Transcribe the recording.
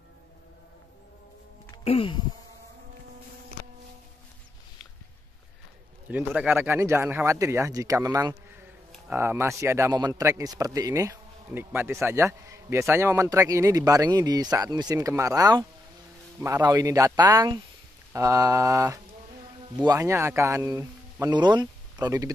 Jadi untuk rekan-rekan ini jangan khawatir ya, jika memang masih ada momen trek seperti ini, nikmati saja. Biasanya momen trek ini dibarengi di saat musim kemarau. Kemarau ini datang, buahnya akan menurun, produktivitas.